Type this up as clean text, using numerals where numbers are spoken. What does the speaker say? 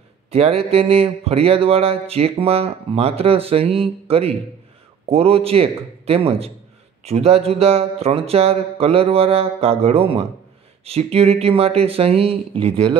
ત્યારે તેને ફરિયાદવાળા ચેકમાં માત્ર સહી કરી કોરો ચેક તેમજ જુદા જુદા ત્રણ ચાર કલરવાળા કાગળોમાં સિક્યુરિટી માટે સહી લીધેલ.